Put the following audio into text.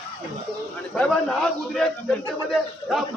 साहेबांना नाक उद्रेक जनतेमध्ये. या.